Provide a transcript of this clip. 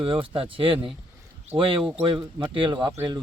વ્યવસ્થા છે નહીં, કોઈ એવું કોઈ મટીરિયલ વાપરેલું.